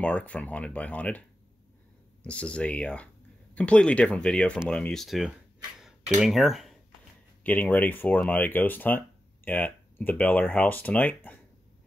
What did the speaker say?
Mark from Haunted by Haunted. This is a completely different video from what I'm used to doing here. Getting ready for my ghost hunt at the Bellaire House tonight.